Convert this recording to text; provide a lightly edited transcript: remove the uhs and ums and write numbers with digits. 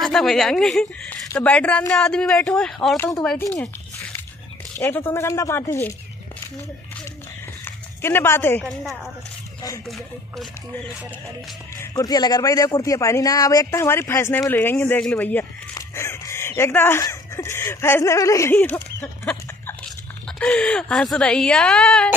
खत्म हो जाएंगे। तो बैठ रहा आदमी बैठो है, औरतों तो बैठी हैं। एक तो तुमने कंधा पाती थी, कितने बात है? कंधा और कुर्ती लेकर पड़ी। कुर्तियाँ लेकर भाई देखो, कुर्तियाँ पानी ना। अब एक तो हमारी फैशनेबल हो गई है, देख लो भैया, एक तो फैशनेबल हो गई है। हंस रही है।